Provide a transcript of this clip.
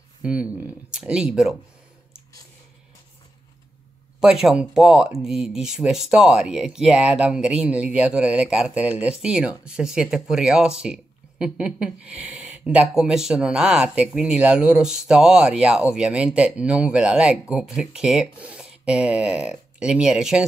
Libro. Poi c'è un po' di sue storie, chi è Adam Green, l'ideatore delle carte del destino, se siete curiosi da come sono nate, quindi la loro storia, ovviamente non ve la leggo perché le mie recensioni.